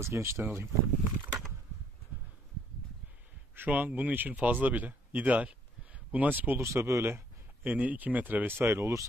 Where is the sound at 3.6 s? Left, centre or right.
Centre.